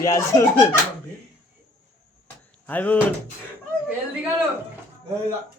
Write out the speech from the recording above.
Riazul. High বল।